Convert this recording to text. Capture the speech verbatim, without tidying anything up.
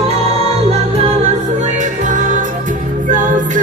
Школа галаслива, за усе.